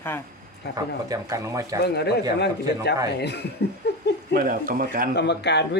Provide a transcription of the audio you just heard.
ค่ะ ครับพี่น้อง พ่อแต้มกันออกมาจาก เบิ่งเอาเด้อ พ่อแต้ม กำลังสิไปจับให้ เมื่อแล้วกรรมการ กรรมการ